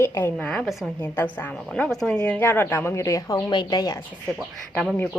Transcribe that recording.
အိမ်မှာပုစွန်ချဉ်သုပ်စားမှာပေါ့နော်။ပုစွန်ချဉ်ကျတော့ဒါမမျိုးတို့ရဲ့ home made လက်ရာစစ်စစ်ပေါ့။ဒါမမျိုး။